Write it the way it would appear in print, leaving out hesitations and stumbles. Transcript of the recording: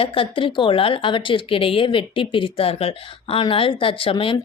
கத்தரிக்கோலால் அவற்றிற்கிடையே வெட்டிப் பிரித்தார்கள். ஆனால் தற்சமயம்.